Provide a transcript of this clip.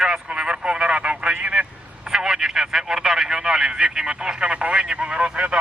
Час, коли Верховна Рада України, сьогоднішня це орда регіоналів з їхніми тушками, повинні були розглядати.